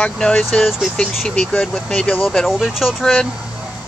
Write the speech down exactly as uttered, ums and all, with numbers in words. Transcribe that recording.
Noises. We think she'd be good with maybe a little bit older children.